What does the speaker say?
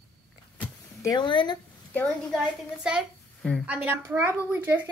Dylan, do you got anything to say? I mean, I'm probably just